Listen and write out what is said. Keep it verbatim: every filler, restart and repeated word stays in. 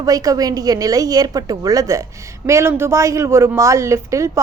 வைக்க வேண்டிய நிலை ஏற்பட்டு உள்ளது. மேலும் துபாயில் ஒரு மால் லிப்டில்.